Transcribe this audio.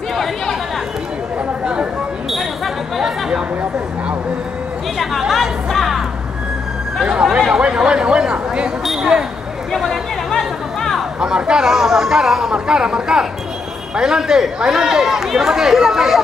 Buena, buena, buena, buena, buena. Bien, bien. Diego Daniel, avanza, papá. A marcar, a marcar, a marcar, a marcar. Para adelante, para adelante. Que no pase.